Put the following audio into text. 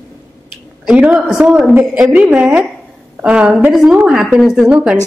You know, so everywhere there is no happiness, there is no contentment.